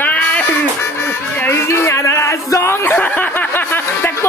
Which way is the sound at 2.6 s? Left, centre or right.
Left.